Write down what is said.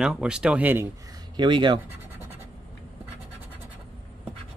No, we're still hitting. Here we go.